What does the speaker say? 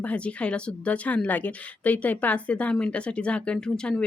भाजी खायलासुद्धा छान लागेल. तर इथे 5 ते 10 मिनिटासाठी झाकण ठेवून छान.